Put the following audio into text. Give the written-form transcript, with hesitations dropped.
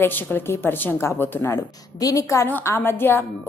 ప్రేక్షకులకి పరిచయం కాబోతున్నాడు. దీనికి కాను ఆ మధ్య